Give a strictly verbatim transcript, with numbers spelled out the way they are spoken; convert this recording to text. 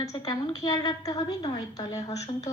আছে তেমন খেয়াল রাখতে হবে, নয়ের তলায় হসন্ত।